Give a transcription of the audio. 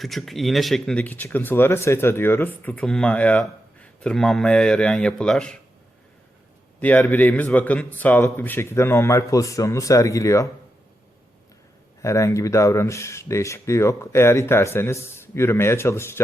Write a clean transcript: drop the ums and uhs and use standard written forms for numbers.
Küçük iğne şeklindeki çıkıntılara seta diyoruz. Tutunmaya, tırmanmaya yarayan yapılar. Diğer bireyimiz bakın sağlıklı bir şekilde normal pozisyonunu sergiliyor. Herhangi bir davranış değişikliği yok. Eğer iterseniz yürümeye çalışacak.